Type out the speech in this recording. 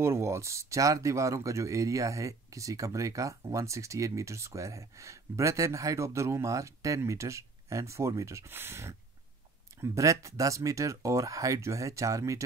Walls, चार दीवारों का जो एरिया है किसी कमरे का 168 मीटर स्क्वायर है। Breadth and height of the room are 10 metre and 4 metre। Breadth 10 metre और हाइट जो है 4 मीटर।